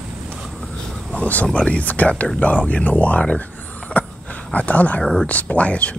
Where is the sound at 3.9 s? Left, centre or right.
Left.